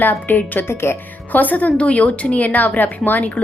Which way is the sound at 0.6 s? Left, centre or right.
Left.